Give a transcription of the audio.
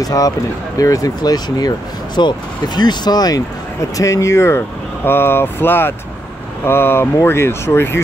Is happening. There is inflation here. So if you sign a 10-year flat mortgage, or if you